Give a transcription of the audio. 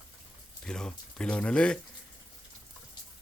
Philo, philo na le.